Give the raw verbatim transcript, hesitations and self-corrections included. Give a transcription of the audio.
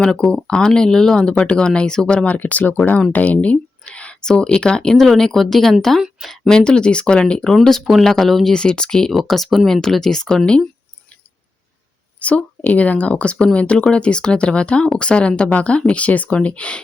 మనకు ఆన్లైన్లలో అందుబాటుగా ఉన్నాయి, సూపర్ మార్కెట్స్లో కూడా ఉంటాయండి. సో ఇక ఇందులోనే కొద్దిగంత మెంతులు తీసుకోవాలండి. రెండు స్పూన్ల కలోంజీ సీడ్స్కి ఒక్క స్పూన్ మెంతులు తీసుకోండి. సో ఈ విధంగా ఒక స్పూన్ మెంతులు కూడా తీసుకున్న తర్వాత ఒకసారి అంతా బాగా మిక్స్ చేసుకోండి.